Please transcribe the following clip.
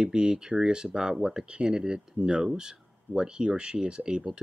Be curious about what the candidate knows, what he or she is able to.